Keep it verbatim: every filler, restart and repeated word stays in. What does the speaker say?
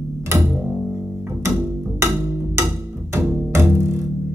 (no speech)